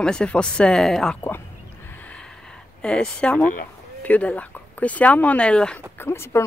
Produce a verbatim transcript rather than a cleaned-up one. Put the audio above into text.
Come se fosse acqua. E siamo più dell'acqua. Qui siamo nel, come si pronuncia?